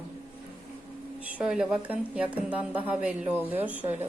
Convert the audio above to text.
Şöyle bakın, yakından daha belli oluyor. Şöyle.